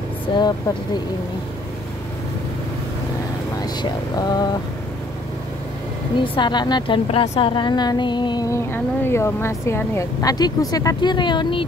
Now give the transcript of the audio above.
Seperti ini. Nah, Masya Allah. Ini sarana dan prasarana nih, anu ya masih anu ya. Tadi Guse tadi reuni.